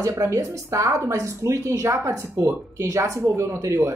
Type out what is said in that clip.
Para o mesmo estado, mas exclui quem já participou, quem já se envolveu no anterior.